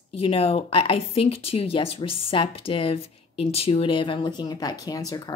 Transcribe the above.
You know, I think too, yes, receptive, intuitive. I'm looking at that Cancer card.